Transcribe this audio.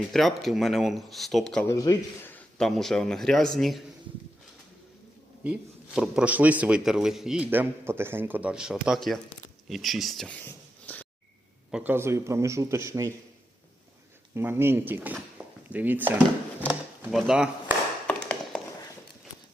Тряпки, у мене вон стопка лежить, там уже вони грязні. І пройшлись, витерли. І йдемо потихеньку далі. Отак я і чистю. Показую промежуточный моментик. Дивіться, вода.